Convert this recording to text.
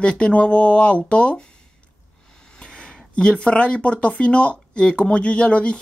De este nuevo auto. Y el Ferrari Portofino, como yo ya lo dije.